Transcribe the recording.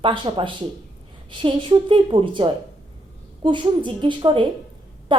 পাশাপাশি, সেই সূত্রেই পরিচয়। কুসুম জিজ্ঞেস করে, তা।